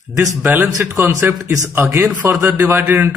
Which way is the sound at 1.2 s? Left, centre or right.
Right.